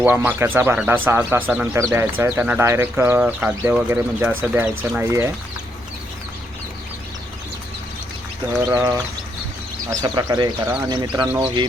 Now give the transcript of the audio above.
किंवा मक्याचा भरडा 6 तासानंतर द्यायचा आहे त्यांना. डायरेक्ट खाद्य वगैरे म्हणजे असं द्यायचं नाही आहे. तर अशा प्रकारे हे करा. आणि मित्रांनो, ही